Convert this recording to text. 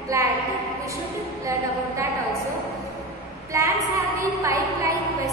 Plant. We should learn about that also. Plants have the pipe-like.